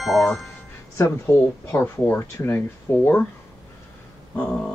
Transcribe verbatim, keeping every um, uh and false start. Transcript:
Par. Seventh hole, par four, two ninety-four. Uh,